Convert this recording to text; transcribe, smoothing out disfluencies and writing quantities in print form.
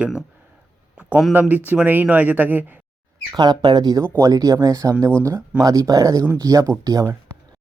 জন্য। কম দাম দিচ্ছি মানে এই নয় যে তাকে খারাপ পায়রা দিয়ে দেবো। কোয়ালিটি আপনাদের সামনে বন্ধুরা। মাদি পায়রা দেখুন, ঘিয়া পট্টি আবার।